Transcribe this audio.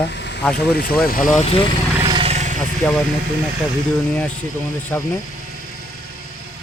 আশা করি সবাই ভালো আছো। আজকে আবার নতুন একটা ভিডিও নিয়ে আসছি তোমাদের সামনে।